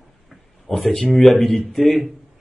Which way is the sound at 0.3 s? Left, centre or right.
Centre.